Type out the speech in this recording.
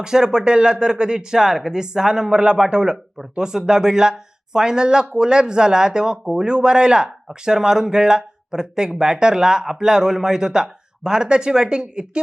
अक्षर पटेलला तर कधी 4 कधी 6 नंबरला पाठवलं, पण तो सुद्धा भिडला. फायनलला कोलॅप्स झाला तेव्हा कोहली उभा राहिला, अक्षर मारून खेळला. प्रत्येक बॅटरला आपला रोल माहीत होता. भारताची बॅटिंग इतकी